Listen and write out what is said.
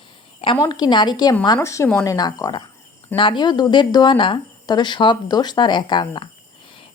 এমনকি নারীকে মানুষই মনে না করা। নারীও দুধের দোয়া না, তবে সব দোষ তার একার না।